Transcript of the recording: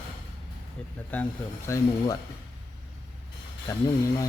เฮ็ดหน้าต่างเพิ่มใส่มุ้งลวด กันยุงนิดหน่อย